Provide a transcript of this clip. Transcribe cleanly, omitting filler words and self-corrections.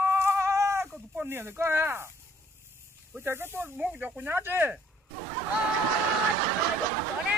Koj tus poj niam ntawm koj a, ua cas koj tuaj muab kuv cov quav nyab tsi?